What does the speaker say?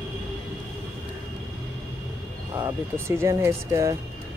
अभी तो सीजन है इसका।